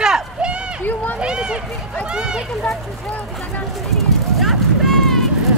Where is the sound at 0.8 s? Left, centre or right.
Left.